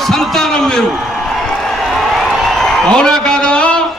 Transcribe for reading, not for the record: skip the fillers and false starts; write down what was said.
సంతానం మీరు, అవునా కాదా?